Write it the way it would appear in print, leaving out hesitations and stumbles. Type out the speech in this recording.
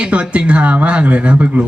ตัวจริงฮามากเลยนะเพิ่งรู้